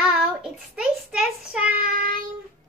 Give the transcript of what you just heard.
Now it's taste test time.